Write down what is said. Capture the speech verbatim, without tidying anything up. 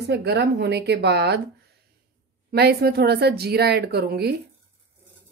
इसमें गर्म होने के बाद मैं इसमें थोड़ा सा जीरा ऐड करूंगी।